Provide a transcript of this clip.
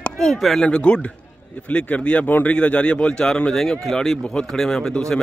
ओ pad line पे good, ये flick कर दिया, बाउंड्री की तरफ जा रही है बॉल, 4 रन हो जाएंगे। और खिलाड़ी बहुत खड़े हुए यहाँ पे दूसरे।